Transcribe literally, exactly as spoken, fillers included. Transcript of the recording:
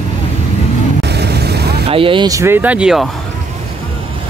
Aí a gente veio dali, ó.